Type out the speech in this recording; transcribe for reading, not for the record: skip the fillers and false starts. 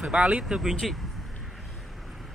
3 lít thưa quý anh chị.